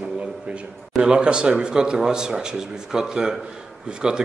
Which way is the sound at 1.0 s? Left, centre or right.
Centre.